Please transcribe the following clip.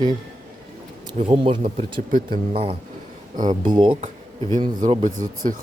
Його можна причепити на блок, він зробить з цих.